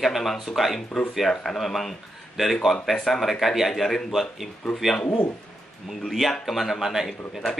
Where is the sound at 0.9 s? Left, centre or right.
Left.